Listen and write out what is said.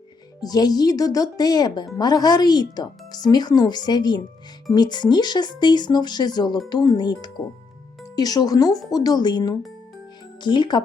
Я їду до тебе, Маргарито, всміхнувся він, міцніше стиснувши золоту нитку, і шугнув у долину. Кілька